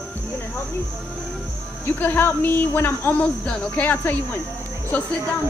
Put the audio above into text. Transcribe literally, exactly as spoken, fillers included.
You gonna help me? You could help me when I'm almost done, okay? I'll tell you when. So sit down.